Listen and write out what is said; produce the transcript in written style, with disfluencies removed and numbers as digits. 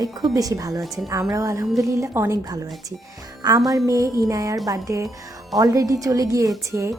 খুব বেশি ভালো আছেন। আমরাও আলহামদুলিল্লাহ অনেক ভালো আছি। আমার মেয়ে ইনায়ার বার্থডে অলরেডি চলে গিয়েছে।